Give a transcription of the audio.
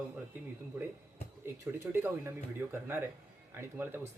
मी इथून पुढे एक छोटे छोटे का होईना मी व्हिडिओ करणार आहे आणि तुम्हाला त्या पुस्तक.